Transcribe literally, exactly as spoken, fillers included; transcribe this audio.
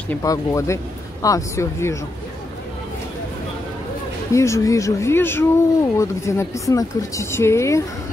Погоды. А, все, вижу. Вижу, вижу, вижу. Вот где написано Кырчичеи.